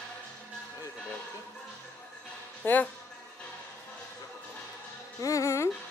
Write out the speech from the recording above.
Ja.